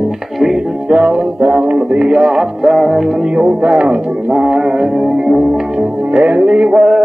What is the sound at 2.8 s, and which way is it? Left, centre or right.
Music, centre.